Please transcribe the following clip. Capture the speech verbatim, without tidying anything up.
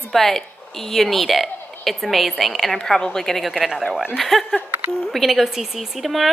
But you need it. It's amazing, and I'm probably gonna go get another one. We're gonna go see Cece tomorrow.